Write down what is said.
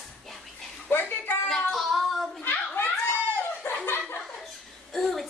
Yeah, right there. Work it, girl. And then all the way Work it. Ooh, it's